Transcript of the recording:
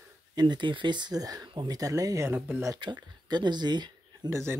NTFS ኮምፒውተር ላይ ያነብላችኋል። ግን እዚህ እንደዚህ።